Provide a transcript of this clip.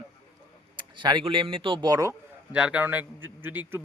শাড়িগুলো এমনিতেও বড়, যার কারণে যদি একটু।